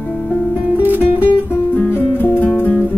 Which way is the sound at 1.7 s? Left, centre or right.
Left.